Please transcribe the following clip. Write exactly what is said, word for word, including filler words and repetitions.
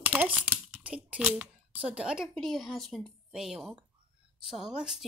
Test take two. So the other video has been failed. So let's do.